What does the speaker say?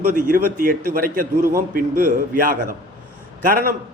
9:28 வரைக்கும் துருவம், பின்பு வியாகதம். கரணம்.